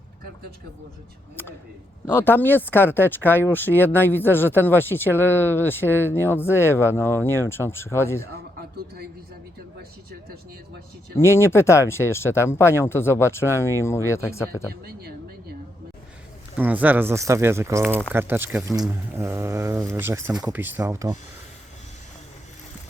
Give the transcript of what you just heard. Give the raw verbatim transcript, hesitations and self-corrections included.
Karteczkę włożyć. No tam jest karteczka już jedna i widzę, że ten właściciel e, się nie odzywa. No nie wiem, czy on przychodzi. A, a tutaj vis-a-vis ten właściciel też nie jest właścicielem. Nie, nie pytałem się jeszcze tam. Panią tu zobaczyłem i mówię, tak zapytam. Nie, nie, my nie, my nie. My No, zaraz zostawię tylko karteczkę w nim, e, że chcę kupić to auto.